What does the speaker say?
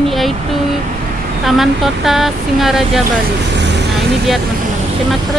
Yaitu Taman Kota Singaraja Bali. Nah, ini dia teman-teman. Simak terus.